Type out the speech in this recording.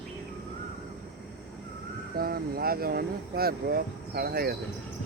টান লাগা মানে প্রায় রক খাড়া হয়ে গেছে।